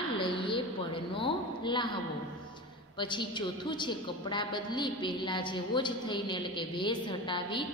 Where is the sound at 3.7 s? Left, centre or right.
Centre.